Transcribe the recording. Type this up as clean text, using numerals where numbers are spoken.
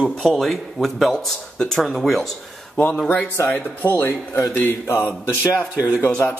A pulley with belts that turn the wheels. Well, on the right side, the pulley, or the shaft here that goes out.